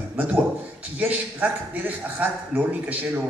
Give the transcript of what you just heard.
מדוע? כי יש רק דרך אחת לא להיכשל.